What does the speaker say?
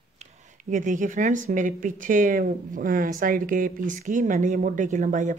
ये देखिए फ्रेंड्स, मेरे पीछे साइड के पीस की मैंने ये मोढे की लंबाई।